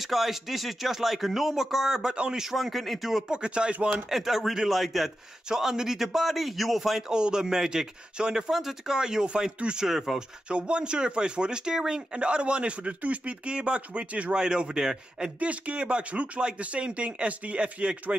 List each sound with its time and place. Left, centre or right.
0.0 s speech: centre
2.1 s speech: right
2.5 s speech: centre
3.3 s speech: right
4.1 s speech: centre
5.5 s speech: centre
7.1 s speech: centre
8.5 s speech: centre; by 9.8 s right
9.8 s speech: centre
10.5 s speech: right
14.3 s speech: right
15.3 s speech: right